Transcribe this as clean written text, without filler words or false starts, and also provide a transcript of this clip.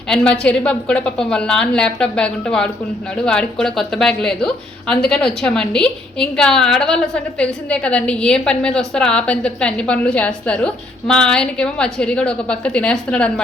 And మా చెర్రిబాబు కూడా పాపం వాళ్ళ నాన్న ల్యాప్టాప్ బ్యాగ్ ఉంటే వాడుకుంటున్నాడు, వాడికి కూడా కొత్త బ్యాగ్ లేదు, అందుకని వచ్చామండి. ఇంకా ఆడవాళ్ళ సంగతి తెలిసిందే కదండి, ఏం పని మీద వస్తారో ఆ పని తప్పితే అన్ని పనులు చేస్తారు. మా ఆయనకేమో మా చెర్రిగడు ఒక పక్క తినేస్తున్నాడు అనమాట.